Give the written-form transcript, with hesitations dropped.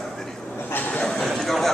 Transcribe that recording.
Video. If you don't have